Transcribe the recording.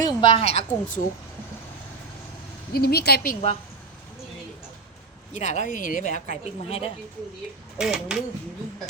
ลืมว่าให้อากุ้งสุก อยู่นี่มีไก่ปิ้งบ่ อีหล่าเราอยู่นี่ได้ไปเอาไก่ปิ้งมาให้เด้อ เออหนูลืมหนูลืม